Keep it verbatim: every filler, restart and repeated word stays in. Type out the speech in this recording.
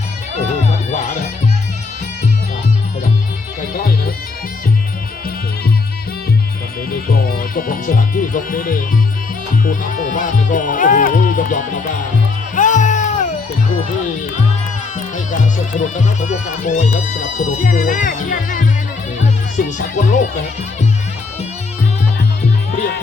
โอ้โหแข้งขวานะฮะ อ่ะขยับใกล้ๆนะฮะ วันนี้นี่ก็เจ้าของสถานที่ตรงนี้นี่ ผู้นำหมู่บ้านนี่ก็โอ้โหต้องยอมรับว่า เป็นผู้ที่ ให้การสนับสนุนนะครับของวงการมวยครับสนับสนุนมวยไทย นี่สู่สากลโลกนะฮะ เปรี้ยง